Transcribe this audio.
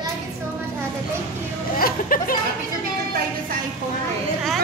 Love you so much, ate. Thank you. Basta Picture tayo sa iPhone 10.